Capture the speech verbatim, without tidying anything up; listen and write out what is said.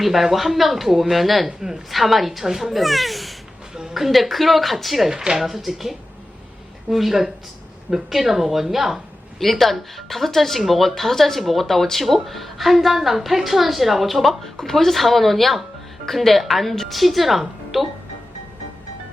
우리 말고 한 명 더 오면은 응. 사만 이천삼백오십 원. 근데 그럴 가치가 있지 않아, 솔직히? 우리가 몇 개나 먹었냐? 일단 다섯 잔씩 먹었 다섯 잔씩 먹었다고 치고 한 잔당 팔천 원씩이라고 쳐봐? 그럼 벌써 사만 원이야. 근데 안주 치즈랑 또.